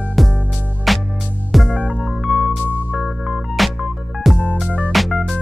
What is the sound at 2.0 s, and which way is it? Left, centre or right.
Music, centre.